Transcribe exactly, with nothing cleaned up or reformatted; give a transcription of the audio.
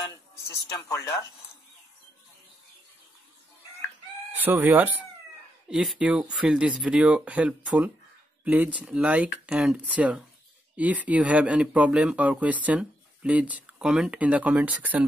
System folder. So viewers, if you feel this video helpful, please like and share. If you have any problem or question, please comment in the comment section.